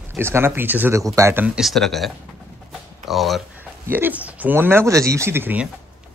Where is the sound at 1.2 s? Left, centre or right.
Right.